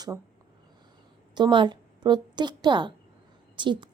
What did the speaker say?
তোমার প্রত্যেকটা চিৎকার।